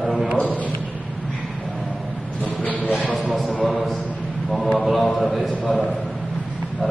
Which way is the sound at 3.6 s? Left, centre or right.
Centre.